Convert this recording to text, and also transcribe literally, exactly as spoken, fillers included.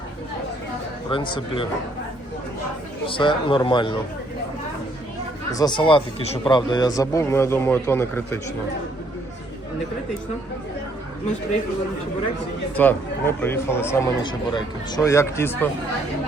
В принципі, все нормально. За салатики, щоправда, я забув, але я думаю, то не критично. Не критично. Ми ж приїхали на чебуреки. Так, ми приїхали саме на чебуреки. Що, як тісто?